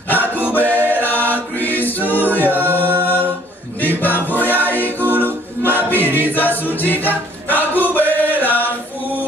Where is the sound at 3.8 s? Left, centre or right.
Left.